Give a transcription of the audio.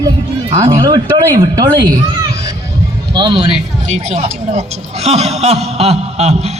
ആ, നിങ്ങൾ വിട്ടോളേ വിട്ടോളേ. വാ മോനെ, ജയിച്ചോ.